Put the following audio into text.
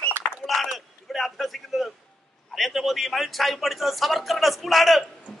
സ്കൂളാണ് ഇവിടെ അഭ്യസിക്കുന്നത്. നരേന്ദ്രമോദിയും അമിത്ഷായും പഠിച്ചത് സവർക്കറുടെ സ്കൂളാണ്.